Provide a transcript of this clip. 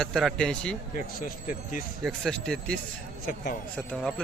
7388. 6133. 6133. 57. 57. आपलं.